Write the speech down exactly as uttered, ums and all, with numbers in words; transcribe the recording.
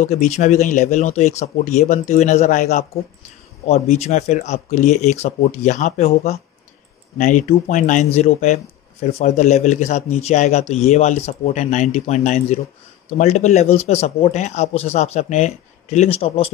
के बीच में भी कहीं लेवल हो तो एक सपोर्ट ये बनते हुए नज़र आएगा आपको, और बीच में फिर आपके लिए एक सपोर्ट यहाँ पे होगा ninety two point nine zero पे। फिर फर्दर लेवल के साथ नीचे आएगा तो ये वाले सपोर्ट है ninety point nine zero. तो मल्टीपल लेवल्स पे सपोर्ट हैं, आप उस हिसाब से अपने trailing stop loss.